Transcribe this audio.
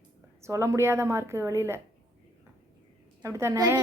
சொல்ல முடியாத மார்க்கு வெளியில், அப்படி தானே?